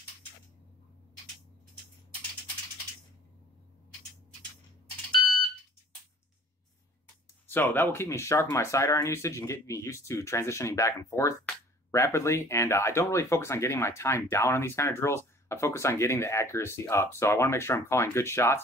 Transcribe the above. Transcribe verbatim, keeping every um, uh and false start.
So that will keep me sharp in my side iron usage and get me used to transitioning back and forth rapidly. And uh, I don't really focus on getting my time down on these kind of drills. I focus on getting the accuracy up. So I wanna make sure I'm calling good shots.